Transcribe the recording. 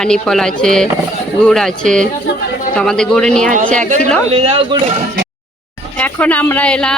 পানি ফল আছে, গুড় আছে। তো আমাদের গুড় নিয়ে হচ্ছে 1 কিলো। এখন আমরা এলাম।